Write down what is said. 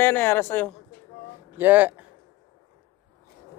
네네, 알았어요. 예.